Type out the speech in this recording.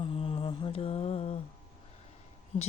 মোর।